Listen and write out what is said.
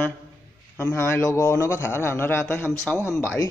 22 logo nó có thể là nó ra tới 26, 27.